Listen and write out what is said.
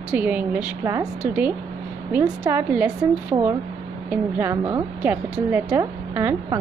To your English class. Today we'll start lesson 4 in grammar, capital letter and